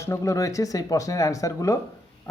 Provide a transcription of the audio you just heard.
প্রশ্নগুলো রয়েছে সেই প্রশ্নের অ্যান্সারগুলো।